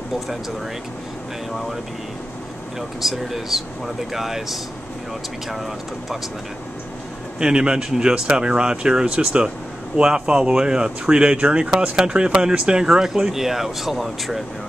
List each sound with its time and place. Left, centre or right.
3.0 s speech: centre
7.3 s speech: centre